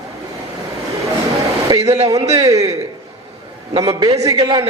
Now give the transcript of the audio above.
இப்போ இதில் வந்து நம்ம பேசிக்கலாக.